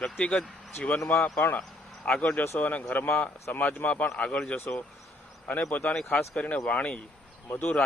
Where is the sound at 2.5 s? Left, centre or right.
Left.